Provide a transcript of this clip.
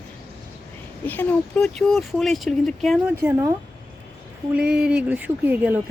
এখানেও প্রচুর ফুল এসেছিলো, কিন্তু কেন যেন ফুলের এগুলো শুকিয়ে গেল।